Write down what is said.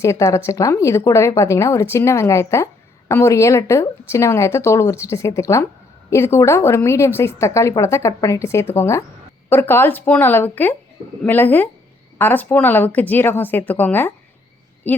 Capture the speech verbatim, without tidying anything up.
சேர்த்து அரைச்சிக்கலாம். இது கூடவே பார்த்திங்கன்னா ஒரு சின்ன வெங்காயத்தை நம்ம ஒரு ஏழு எட்டு சின்ன வெங்காயத்தை தோல் உரிச்சிட்டு சேர்த்துக்கலாம். இது கூட ஒரு மீடியம் சைஸ் தக்காளி பழத்தை கட் பண்ணிவிட்டு சேர்த்துக்கோங்க. ஒரு கால் ஸ்பூன் அளவுக்கு மிளகு, அரை ஸ்பூன் அளவுக்கு ஜீரகம் சேர்த்துக்கோங்க.